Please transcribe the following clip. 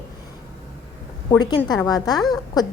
ఉడికిన తర్వాత.